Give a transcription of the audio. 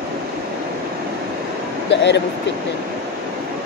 The edibles kicked in.